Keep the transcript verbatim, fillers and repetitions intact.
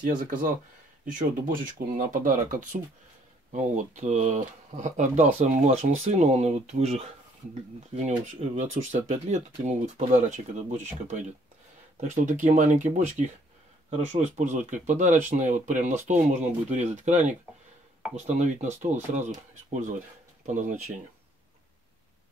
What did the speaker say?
Я заказал еще одну бочечку на подарок отцу. Вот, э, отдал своему младшему сыну, он вот выжег, у него отцу шестьдесят пять лет, ему вот в подарочек эта бочечка пойдет. Так что вот такие маленькие бочки их хорошо использовать как подарочные. Вот прям на стол можно будет урезать краник, установить на стол и сразу использовать по назначению.